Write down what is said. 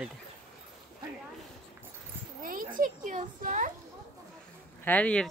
Neyi çekiyorsun? Her yer.